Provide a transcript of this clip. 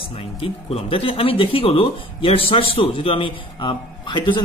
19 coulomb. That আমি দেখি গ'লো ইয়াৰ চাৰ্জটো যিটো আমি হাইড্ৰজেন।